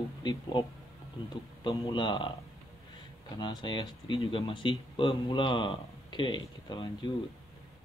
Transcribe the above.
Flip-flop untuk pemula, karena saya sendiri juga masih pemula. Oke, kita lanjut.